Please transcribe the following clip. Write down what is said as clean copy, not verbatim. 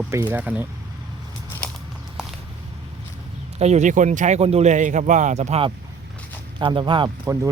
ปีแล้วคันนี้ ก็อยู่ที่คนใช้คนดูแลเองครับว่าสภาพ ตามสภาพคนดู